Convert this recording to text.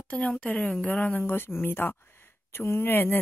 같은 형태를 연결하는 것입니다. 종류에는.